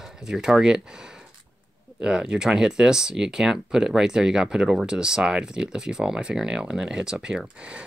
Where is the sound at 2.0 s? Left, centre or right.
Centre.